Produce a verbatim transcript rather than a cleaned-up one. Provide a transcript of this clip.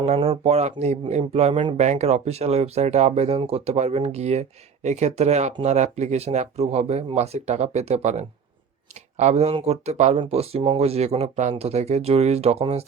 জানানোর পর আপনি এমপ্লয়মেন্ট ব্যাংকের অফিসিয়াল ওয়েবসাইটে আবেদন করতে পারবেন গিয়ে। এক্ষেত্রে আপনার অ্যাপ্লিকেশন অ্যাপ্রুভ হবে, মাসিক টাকা পেতে পারেন। আবেদন করতে পারবেন পশ্চিমবঙ্গ যে কোনো প্রান্ত থেকে। জরুরি ডকুমেন্টস।